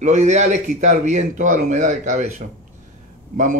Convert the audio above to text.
Lo ideal es quitar bien toda la humedad del cabello. Vamos.